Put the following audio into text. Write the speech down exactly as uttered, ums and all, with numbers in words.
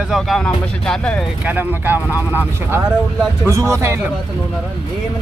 እዛው እቃ ምናምን መሸጫ አለ። ቀለም እቃ ምናምን ምናምን ይሸጣል። ኧረ ሁላችንም ብዙ ቦታ የለም። እንሆናለን። ይሄ።